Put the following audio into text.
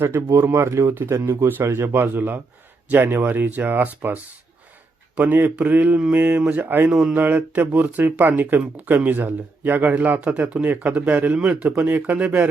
साठी बोर मारली होती त्यांनी गोशाळेच्या बाजूला जानेवारीच्या आसपास, पण एप्रिल मे म्हणजे ऐन उन्हाळ्यात त्या बोरचंही पाणी कमी कमी झालं. या घडीला आता त्यातून एखादं बॅरेल मिळतं, पण एखाद्या बॅरेल.